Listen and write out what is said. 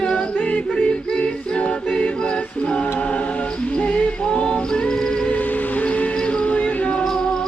Святий кріпкий, святий безсмертний, помилуй нас.